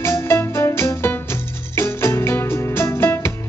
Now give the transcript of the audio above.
(no speech)